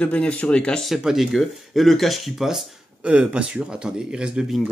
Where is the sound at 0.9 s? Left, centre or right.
Centre.